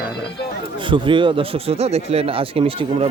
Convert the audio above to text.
সুপ্রিয় দর্শক শ্রোতা, দেখলেন আজকে মিষ্টি কুমড়া।